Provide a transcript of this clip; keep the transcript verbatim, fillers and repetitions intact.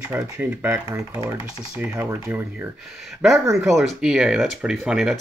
Try to change background color just to see how we're doing here. Background color is E A. That's pretty funny. That's